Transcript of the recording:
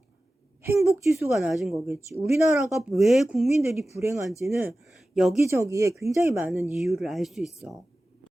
행복 지수가 낮은 거겠지. 우리나라가 왜 국민들이 불행한지는 여기저기에 굉장히 많은 이유를 알 수 있어.